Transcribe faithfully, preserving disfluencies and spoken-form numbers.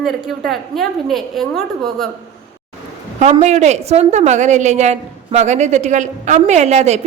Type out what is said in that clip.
ഇറക്കി വിട്ടാൽ ഞാൻ പിന്നെ എങ്ങോട്ട് പോകും? അമ്മയുടെ സ്വന്തം മകനല്ലേ ഞാൻ. മകന്റെ തെറ്റുകൾ അമ്മയല്ലാതെ.